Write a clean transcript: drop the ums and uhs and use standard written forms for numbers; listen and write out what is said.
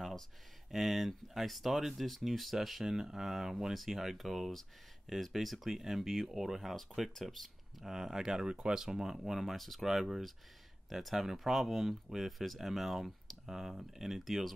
House. And I started this new session. I want to see how it goes. Is basically MB Autohaus Quick Tips. I got a request from one of my subscribers that's having a problem with his ML, and it deals